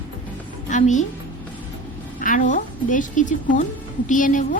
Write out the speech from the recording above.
আমি আরও বেশ কিছুক্ষণ ফুটিয়ে নেব।